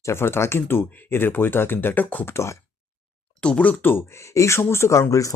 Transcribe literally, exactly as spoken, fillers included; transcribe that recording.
যার ফলে তারা কিন্তু এদের প্রতি তারা কিন্তু একটা ক্ষুব্ধ হয়। তো উপরোক্ত এই সমস্ত কারণগুলির।